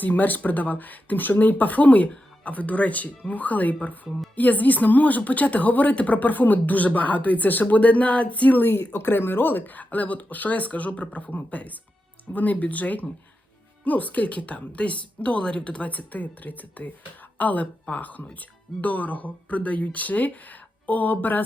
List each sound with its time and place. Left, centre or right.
0.0 s a woman's voice: left
8.6 s a woman's voice: left